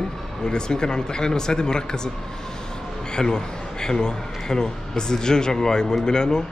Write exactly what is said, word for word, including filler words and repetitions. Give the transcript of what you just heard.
والياسمين كان عم يطيح علينا، بس هذه مركزه حلوة حلوة حلوة. بس ال ginger lime والميلانو.